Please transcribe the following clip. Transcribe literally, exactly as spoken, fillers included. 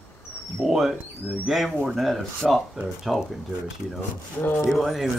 Boy, the game warden had to stop there talking to us, you know. Uh, He wasn't even.